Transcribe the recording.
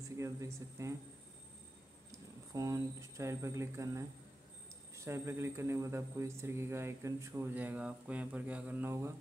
जैसे कि आप देख सकते हैं, फ़ोन स्टाइल पर क्लिक करना है। स्टाइल पर क्लिक करने के बाद आपको इस तरीके का आइकन शो हो जाएगा। आपको यहाँ पर क्या करना होगा,